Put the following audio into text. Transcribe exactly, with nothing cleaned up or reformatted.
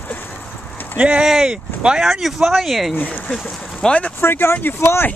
Yay! Why aren't you flying? Why the frick aren't you flying?